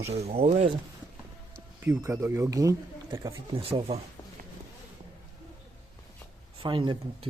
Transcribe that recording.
Może roller, piłka do jogi, taka fitnessowa. Fajne buty.